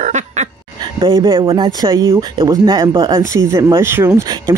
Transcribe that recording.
Baby, when I tell you it was nothing but unseasoned mushrooms and